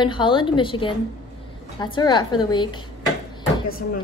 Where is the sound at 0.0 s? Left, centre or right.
Centre.